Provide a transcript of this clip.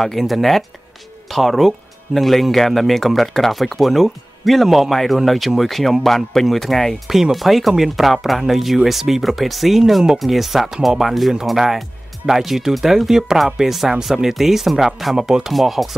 កអ៊ីនធឺណិត ថតរូប និងលេងហ្គេមដែលមានកម្រិតក្រាហ្វិកខ្ពស់នោះ វាល្មមអាចរស់នៅជាមួយខ្ញុំបានពេញមួយថ្ងៃ។ P20 ក៏មានប្រើប្រាស់នៅ USB ប្រភេទ C និងមុខងារសាកថ្មបានលឿនផងដែរ ដែលជាទូទៅវាប្រើពេល30នាទីសម្រាប់ថាមពលថ្ម។